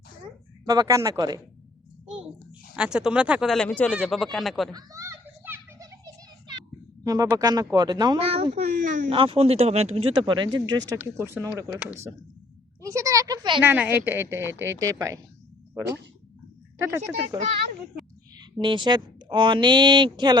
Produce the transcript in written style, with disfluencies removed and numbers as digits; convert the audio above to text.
বাবা কান্না করে। আচ্ছা তোমরা থাকো তাহলে, আমি চলে যাই। বাবা কান্না করে। হ্যাঁ বাবা কান্না করে। নাও না তুমি, না ফোন দিতে হবে না, তুমি জুতো পরো। এই যে ড্রেসটা কি করছো, নোংরা করে ফেলছো। নিচে তো একটা ফ্রেন্ড। না না, এটা এটা এটা এটাই পাই। করো, টাটা টাটা করো। নিষেধ অনেক খেলা।